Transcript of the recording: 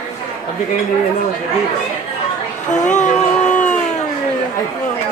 Sabi kayo ni ano, David. Ay.